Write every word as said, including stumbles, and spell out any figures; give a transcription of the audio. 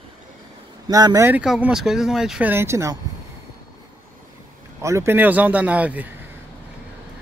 Na América algumas coisas não é diferente não. Olha o pneuzão da nave.